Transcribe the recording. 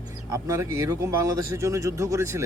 আপনারা কি এরকম বাংলাদেশের জন্য যুদ্ধ করেছিলেন?